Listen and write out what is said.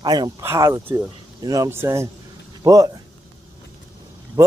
I am positive. You know what I'm saying? But.